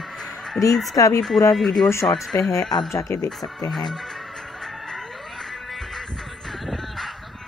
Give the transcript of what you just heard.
Reels का भी पूरा वीडियो शॉर्ट्स पे है, आप जाके देख सकते हैं।